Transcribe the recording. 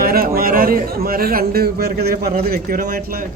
മാരാര് രണ്ട് പേർക്കെതിരെ പറഞ്ഞത് വ്യക്തിപരമായിട്ടുള്ള.